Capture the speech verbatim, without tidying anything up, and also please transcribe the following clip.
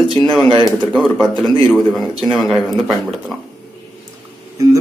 சின்ன வெங்காயம் எடுத்திருக்கேன். ஒரு பத்துலேருந்து இருபது வெங்காயம் சின்ன வெங்காயம் வந்து பயன்படுத்தலாம். இந்த